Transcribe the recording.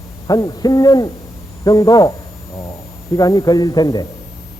한 10년 정도 기간이 걸릴 텐데.